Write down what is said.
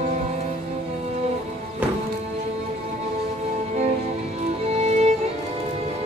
(no speech)